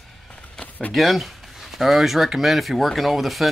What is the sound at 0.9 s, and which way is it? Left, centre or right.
Speech, centre.